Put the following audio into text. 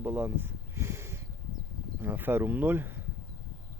Баланс. Ферум 0.